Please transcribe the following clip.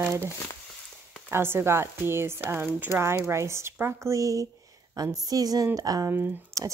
I also got these dry riced broccoli, unseasoned. I